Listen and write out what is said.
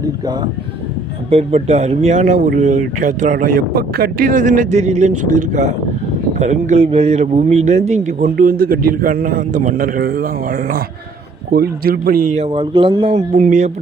சொல்லியிருக்கா. அப்பேற்பட்ட அருமையான ஒரு க்ஷேத்திரம். எப்போ கட்டினதுன்னே தெரியலன்னு சொல்லியிருக்கா. கருங்கல் விளையிற பூமியிலேருந்து இங்கே கொண்டு வந்து கட்டியிருக்கான்னா அந்த மன்னர்கள்லாம் வாழலாம். கோயில் திருப்பணி வாழ்க்கெல்லாம் தான் உண்மையாக.